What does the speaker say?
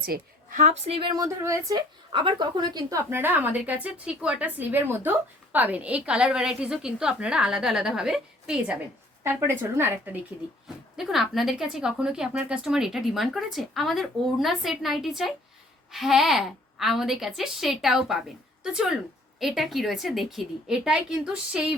Half স্লিভের মধ্যে রয়েছে, আবার কখনো কিন্তু আপনারা আমাদের কাছে 3/4 স্লিভের মধ্যেও পাবেন। এই কালার ভ্যারাইটিসও কিন্তু আপনারা আলাদা আলাদাভাবে পেয়ে যাবেন। তারপরে চলুন আর একটা দেখিয়ে দিই। দেখুন, আপনাদের কাছে কখনো কি আপনার কাস্টমার এটা ডিমান্ড করেছে আমাদের ওড়না সেট নাইটি চাই? হ্যাঁ, আমাদের কাছে সেটাও পাবেন। তো চলুন এটা কি রয়েছে দেখিয়ে দিই। এটাই কিন্তু সেই।